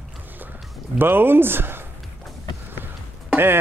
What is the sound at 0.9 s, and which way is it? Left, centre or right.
Speech, right.